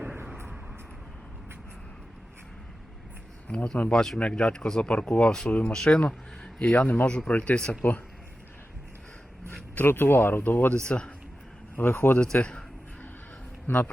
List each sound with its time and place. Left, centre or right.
0.0 s vehicle: right
3.5 s speech: centre
4.2 s speech: centre
5.5 s a man's voice: left
5.7 s a man's voice: centre
9.7 s speech: left
10.8 s speech: centre
11.8 s speech: left
12.2 s a man's voice: left
13.7 s speech: left